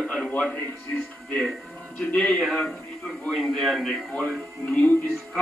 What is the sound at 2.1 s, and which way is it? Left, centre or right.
Speech, centre.